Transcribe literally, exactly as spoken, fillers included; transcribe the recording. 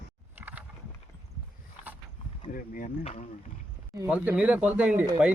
కొలత మీరే కొలత వేయండి పై.